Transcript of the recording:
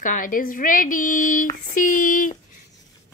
Card is ready. See.